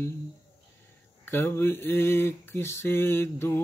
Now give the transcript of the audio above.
कब एक से दो।